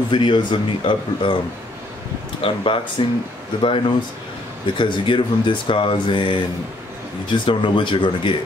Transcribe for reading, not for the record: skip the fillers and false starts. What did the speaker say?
Videos of me unboxing the vinyls, because you get them from Discogs and you just don't know what you're going to get.